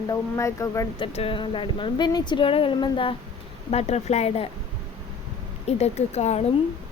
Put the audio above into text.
ഉമ്മയൊക്കെ കൊടുത്തിട്ട് നല്ല അടിപൊളി. പിന്നെ ഇച്ചിരി കൂടെ കഴിയുമ്പോൾ എന്താ ബട്ടർഫ്ലൈയുടെ ഇതൊക്കെ കാണും.